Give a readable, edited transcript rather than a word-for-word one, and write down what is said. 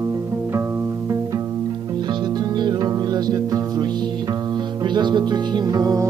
Μιλάς για τον καιρό, μιλάς για τη βροχή, μιλάς για το χειμώνα.